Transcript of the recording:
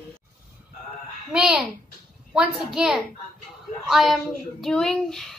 Man, once again, I am doing.